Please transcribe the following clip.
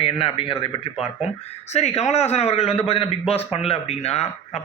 என்ன அப்படிங்கிறதை பற்றி பார்ப்போம். சரி, கமல்ஹாசன் அவர்கள் வந்து பார்த்தீங்கன்னா பிக் பாஸ் பண்ணல அப்படின்னா.